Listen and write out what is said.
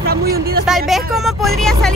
Está muy hundido. Tal vez cómo podría salir.